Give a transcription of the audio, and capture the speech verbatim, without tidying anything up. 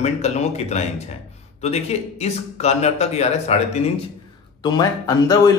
कर लूँगा कितना इंच है। तो देखिए इस कॉर्नर तक ये आ रहा है साढ़े तीन इंच, तो मैं अंदर वही।